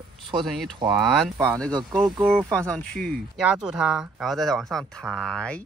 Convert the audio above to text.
搓成一团，把那个钩钩放上去，压住它，然后再往上抬。